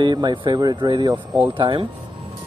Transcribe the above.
My favorite radio of all time.